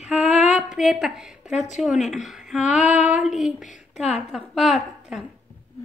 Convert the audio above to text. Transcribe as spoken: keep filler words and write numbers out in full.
La preparazione alimentare fatta.